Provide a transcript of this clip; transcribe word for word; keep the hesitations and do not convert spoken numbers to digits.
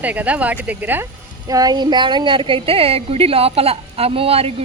ఉంటాయి కదా వాటి దగ్గర. ఆ, ఈ మేడం గారికి అయితే గుడి లోపల అమ్మవారి గుడి.